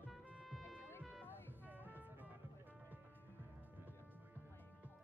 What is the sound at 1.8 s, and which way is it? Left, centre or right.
Music, right.